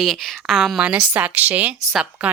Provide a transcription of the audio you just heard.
ఆ మనస్సాక్షే సబ్.